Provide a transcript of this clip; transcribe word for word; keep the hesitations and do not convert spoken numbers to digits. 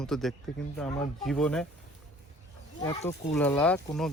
মতো দেখতে, কিন্তু আমার জীবনে এত কুলালা কোনো।